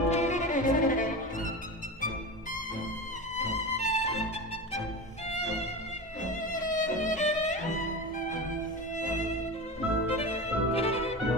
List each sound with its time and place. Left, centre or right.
0.1 s cello: left
3.3 s music: left
6.2 s music: left
10.0 s violin: left